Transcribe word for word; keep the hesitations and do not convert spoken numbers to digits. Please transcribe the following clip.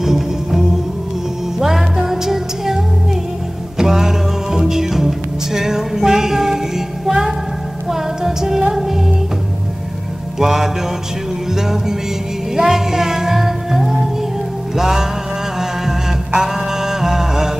Why don't you tell me? Why don't you tell me? Why, why, why don't you love me? Why don't you love me? Like I love you. Like I